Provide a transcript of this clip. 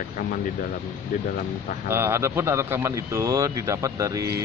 Rekaman di dalam tahanan. Adapun rekaman itu didapat dari